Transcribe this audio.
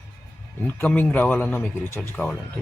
Incoming రావాలన్నా మీకు recharge కావాలంటే.